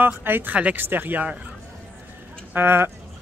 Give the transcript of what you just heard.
Être à l'extérieur.